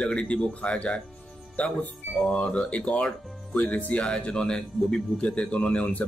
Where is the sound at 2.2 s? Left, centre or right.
Centre.